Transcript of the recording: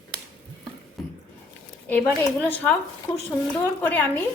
এবারে এগুলো সব খুব সুন্দর করে আমি